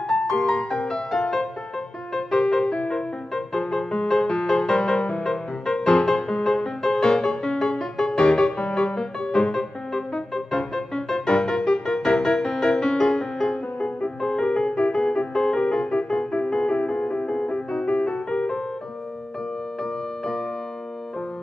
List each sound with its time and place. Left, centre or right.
0.1 s music: centre
13.7 s music: left
14.2 s music: centre
19.8 s music: centre